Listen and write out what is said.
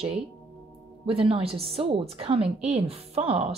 With the Knight of Swords coming in fast.